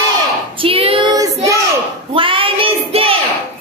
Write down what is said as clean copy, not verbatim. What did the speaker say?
Tuesday, Wednesday.